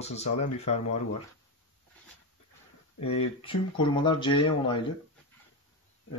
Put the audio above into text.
Sağlayan bir fermuarı var. Tüm korumalar CE onaylı.